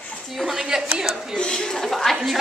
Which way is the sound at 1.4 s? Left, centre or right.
Centre.